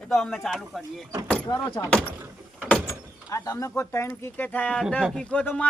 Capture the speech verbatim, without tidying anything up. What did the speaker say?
એ તો અમે ચાલુ કરીએ. કરો ચાલુ. આ તમે કોઈ ત્રણ કીકે થયા, દસ કીકો તો.